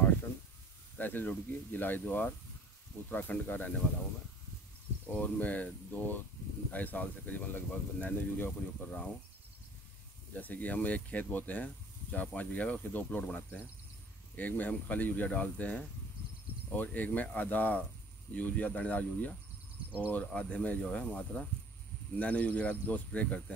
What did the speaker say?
आसन, तहसील रुड़की, जिला हरिद्वार, उत्तराखंड का रहने वाला हूँ मैं। और मैं 2-2.5 साल से करीबन लगभग नैनो यूरिया का प्रयोग कर रहा हूँ। जैसे कि हम एक खेत बोते हैं 4-5 बीघा का, उसके 2 प्लॉट बनाते हैं। एक में हम खाली यूरिया डालते हैं और एक में आधा यूरिया दानेदार यूरिया और आधे में जो है मात्रा नैनो यूरिया का 2 स्प्रे करते हैं।